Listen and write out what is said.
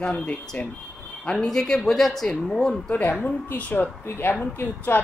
গান দেখছেন আর নিজেকে বোঝাচ্ছেন, মন তোর এমন কি সৎ, তুই এমন কি উচ্চ।